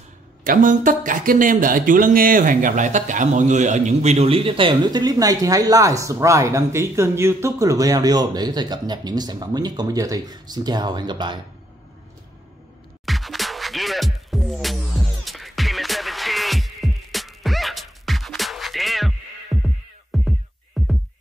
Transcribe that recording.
Cảm ơn tất cả các anh em đã chú lắng nghe và hẹn gặp lại tất cả mọi người ở những video clip tiếp theo. Nếu thích clip này thì hãy like, subscribe, đăng ký kênh YouTube của LV Audio để có thể cập nhật những sản phẩm mới nhất. Còn bây giờ thì xin chào và hẹn gặp lại. Yeah. Came at 17. Damn.